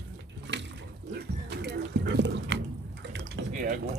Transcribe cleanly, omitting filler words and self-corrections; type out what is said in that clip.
Skal jeg gå?